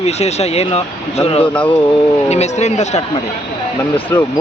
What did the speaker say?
ವಿಶೇಷ ಏನು? ನಮ್ಮದು ನಾವು ನಿಮ್ಮ ಹೆಸರಿಂದ ಸ್ಟಾರ್ಟ್ ಮಾಡಿ. ನಮ್ಮ ಹೆಸರು.